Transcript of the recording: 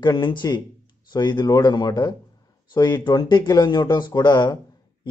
ఇక్కడ నుంచి సో ఇది లోడ్ అనమాట. సో ఈ 20 కిలో న్యూటన్స్ కూడా.